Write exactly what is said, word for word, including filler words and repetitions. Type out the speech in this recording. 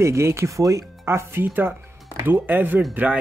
Peguei, que foi a fita do Everdrive.